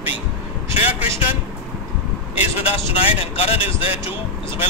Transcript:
Shreya Krishnan is with us tonight and Karan is there too. Isabel.